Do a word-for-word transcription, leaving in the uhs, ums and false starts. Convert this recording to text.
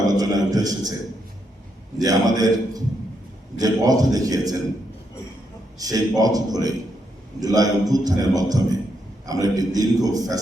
আলোচনায় উঠে এসেছে যে আমাদের যে পথ দেখিয়েছেন, সেই পথ ধরে জুলাই অভ্যুত্থানের মাধ্যমে আমরা একটি দীর্ঘ।